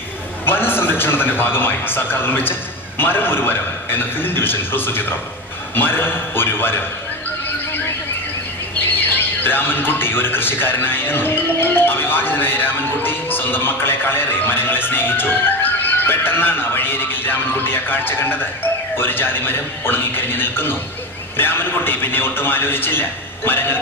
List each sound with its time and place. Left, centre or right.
0.5 s a man's voice: left
8.9 s a man's voice: left